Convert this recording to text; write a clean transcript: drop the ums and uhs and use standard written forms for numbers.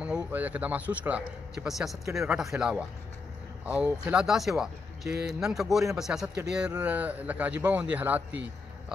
موږ لکه دا محسوس کړه چې په سیاست کې ډېر غټه خلا وه، او خلا داسې وه چې نن که ګورې نو په سیاست کې ډېر لکه عجیبه غوندې حالات دي.